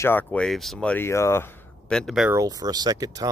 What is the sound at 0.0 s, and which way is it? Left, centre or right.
Speech, centre.